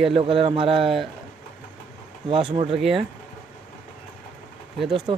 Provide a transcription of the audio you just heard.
Yellow colour हमारा wash motor की है, ठीक है दोस्तों।